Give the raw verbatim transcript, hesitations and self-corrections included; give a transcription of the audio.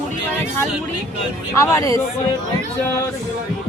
ঝালমুড়ি আবার এসছে।